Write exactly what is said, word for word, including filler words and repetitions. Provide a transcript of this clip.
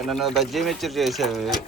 నన్ను బజ్జీ మిక్చర్ చేసావు.